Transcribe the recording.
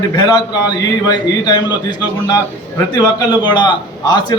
భేదాభిప్రాయాలు ఈ టైంలో తీసుకోకుండా ప్రతి ఒక్కళ్ళు కూడా.